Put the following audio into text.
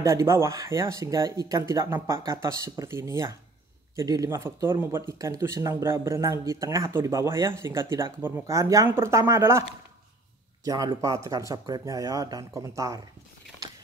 Di bawah ya, sehingga ikan tidak nampak ke atas seperti ini ya. Jadi 5 faktor membuat ikan itu senang berenang di tengah atau di bawah ya, sehingga tidak ke permukaan. Yang pertama adalah jangan lupa tekan subscribe-nya ya dan komentar.